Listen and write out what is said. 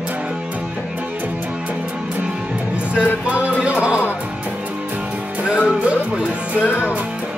He said, follow your heart and look for yourself.